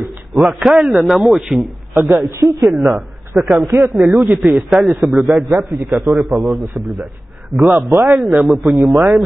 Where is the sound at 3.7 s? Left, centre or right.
Right.